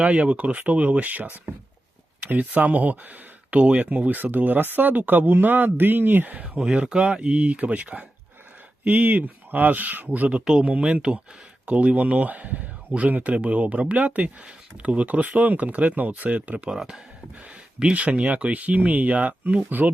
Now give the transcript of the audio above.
Я використовую його весь час. Від самого того, як ми висадили розсаду, кавуна, дині, огірка і кабачка. І аж уже до того моменту, коли воно вже не треба його обробляти, то використовуємо конкретно оцей препарат. Більше ніякої хімії я, ну, жодної.